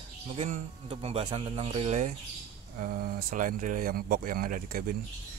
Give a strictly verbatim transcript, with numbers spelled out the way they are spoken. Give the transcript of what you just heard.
Mungkin untuk pembahasan tentang relay, eh, selain relay yang box yang ada di kabin.